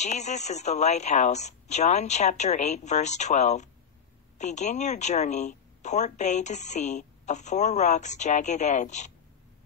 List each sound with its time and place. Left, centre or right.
0.0 s a woman's voice: left